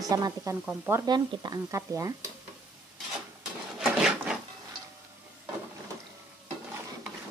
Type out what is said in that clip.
Bisa matikan kompor dan kita angkat ya.